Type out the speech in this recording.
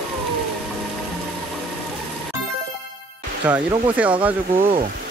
자, 이런 곳에 와가지고.